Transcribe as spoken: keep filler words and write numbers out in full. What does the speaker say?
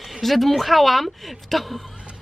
Że dmuchałam w to.